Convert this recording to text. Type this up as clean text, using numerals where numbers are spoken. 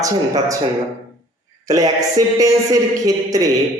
পাচ্ছেন? পাচ্ছেন না। তাহলে অ্যাকসেপ্টেন্সের ক্ষেত্রে।